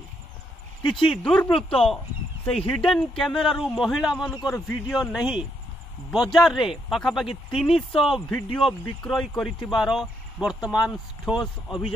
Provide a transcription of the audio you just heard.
କିଛି ଦୁର୍ବୃତ୍ତ ସେଇ ହିଡେନ୍ କ୍ୟାମେରାରୁ ମହିଳାମାନଙ୍କର ଭିଡ଼ିଓ ନେଇ ବଜାରରେ ପାଖାପାଖି 300 ଭିଡ଼ିଓ ବିକ୍ରୟ କରିଥିବାର ବର୍ତ୍ତମାନ ଠୋସ୍ ଅଭିଯୋଗ।